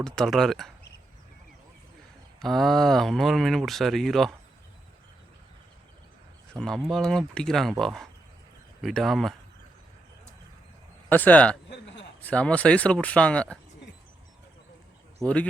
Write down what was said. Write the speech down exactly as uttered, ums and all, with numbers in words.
போட்டு தள்ளுறாரு. ஆ, இன்னொரு மீன் பிடிச்சாரு hero. So நம்ம ஆளுங்களும் பிடிக்கிறாங்கப்பா விடாமல். சார், செம சைஸில் பிடிச்சிட்டாங்க. ஒரு கிலோ.